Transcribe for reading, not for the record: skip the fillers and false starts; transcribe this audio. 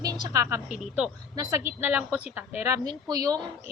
Din siya kakampi dito. Nasa gitna lang po si Tatay Ram. Yun po yung